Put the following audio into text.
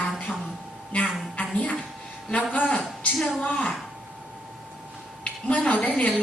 ทำงานอันเนี้ยแล้วก็เชื่อว่า เมื่อเราได้เรียน